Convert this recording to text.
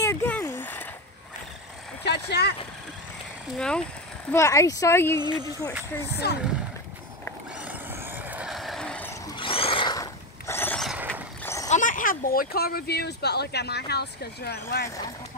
Again. You catch that? No. But I saw you, you just went straight through. I might have more car reviews, but like at my house, because where I